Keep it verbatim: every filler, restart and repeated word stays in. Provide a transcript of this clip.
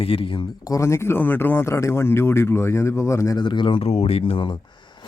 ഇരിക്കുന്നത്. കുറഞ്ഞ കിലോമീറ്റർ മാത്രമാണ് ഈ വണ്ടി ഓടിയിട്ടുള്ളൂ. അത് ഞാനിപ്പോൾ പറഞ്ഞാൽ എത്ര കിലോമീറ്റർ ഓടിയിട്ടുണ്ടെന്നുള്ളത്.